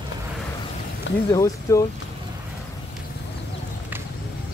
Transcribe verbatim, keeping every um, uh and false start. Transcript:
This is the hospital.